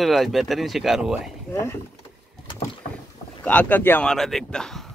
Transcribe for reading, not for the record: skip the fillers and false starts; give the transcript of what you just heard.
आज बेहतरीन शिकार हुआ है। काका क्या मारा देखता।